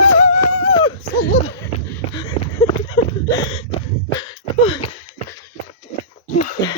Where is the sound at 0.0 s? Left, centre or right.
Left.